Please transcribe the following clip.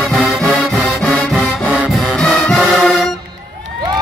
(no speech)